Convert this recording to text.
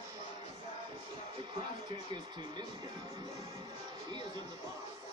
The cross check is to Niskanen. He is in the box.